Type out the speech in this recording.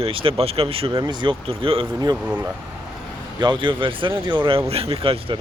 İşte başka bir şubemiz yoktur diyor, övünüyor bununla. Ya diyor versene diyor oraya buraya birkaç tane.